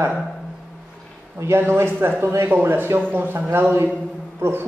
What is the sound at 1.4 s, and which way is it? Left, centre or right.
Speech, right.